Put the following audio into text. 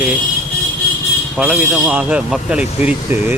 பலவிதமாக மக்களை பிரித்து.